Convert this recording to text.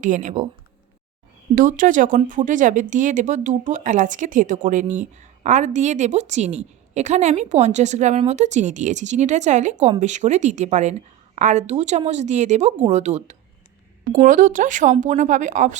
ফুটিয়ে নেব। দুধটা যখন ফুটে যাবে দিয়ে দেব দুটো এলাচকে থেতো করে নিয়ে, আর দিয়ে দেব চিনি। এখানে আমি 50 গ্রামের মতো চিনি দিয়েছি, চিনিটা চাইলে কম বেশি করে দিতে পারেন। আর 2 চামচ দিয়ে দেব গুঁড়ো দুধ। গুঁড়ো দুধটা সম্পূর্ণভাবে অফ।